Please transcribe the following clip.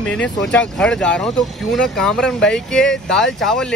मैंने सोचा घर जा रहा हूँ तो क्यों ना कामरान भाई के दाल चावल।